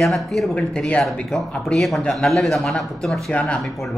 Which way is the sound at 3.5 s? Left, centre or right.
Centre.